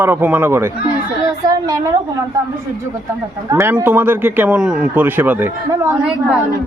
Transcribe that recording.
অপমানও করে। স্যার, ম্যামের অপমান তো আমরা সহ্য করতাম পারতাম। ম্যাম তোমাদেরকে কেমন পরিষেবা দেয়? ম্যাম অনেক ভালো।